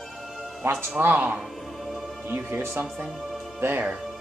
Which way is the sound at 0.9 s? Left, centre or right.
Right.